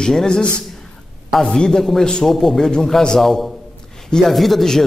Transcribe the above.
Gênesis, a vida começou por meio de um casal. E a vida de